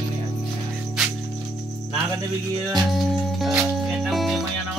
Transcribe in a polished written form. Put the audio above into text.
නාගදෙවි කියන එන්න උදේම යනවා.